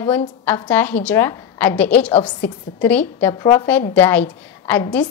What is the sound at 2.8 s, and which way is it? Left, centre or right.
A woman's voice, centre.